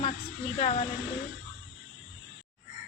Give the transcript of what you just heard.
మాకు స్కూల్ కావాలండి.